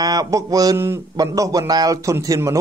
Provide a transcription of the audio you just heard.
ហ្វឹកហ្វឺនបណ្ដុះបណ្ដាលធនធានមនុស្ស។